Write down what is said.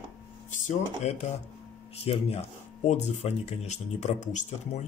Все это херня. Отзыв они, конечно, не пропустят мой.